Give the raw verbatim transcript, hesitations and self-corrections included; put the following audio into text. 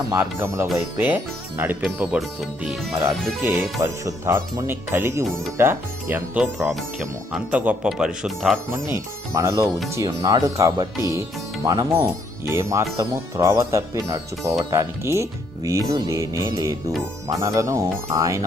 మార్గముల వైపే నడిపింపబడుతుంది. మరి అందుకే పరిశుద్ధాత్ముణ్ణి కలిగి ఉండుట ఎంతో ప్రాముఖ్యము. అంత గొప్ప పరిశుద్ధాత్ముణ్ణి మనలో ఉంచి ఉన్నాడు కాబట్టి మనము ఏమాత్రము త్రోవ తప్పి నడుచుకోవటానికి వీలు లేనే లేదు. మనలను ఆయన.